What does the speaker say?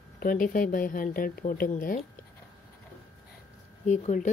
25 by 100 போட்டுங்க. Equal to.